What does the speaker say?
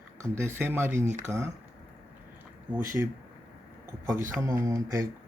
근데 세 마리니까 50 곱하기 3하면 100.